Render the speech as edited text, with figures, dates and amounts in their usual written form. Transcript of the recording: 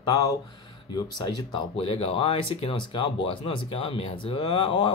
Tal e upside tal. Pô, legal. Ah, esse aqui não, esse aqui é uma bosta. Não, esse aqui é uma merda. Ah, ó,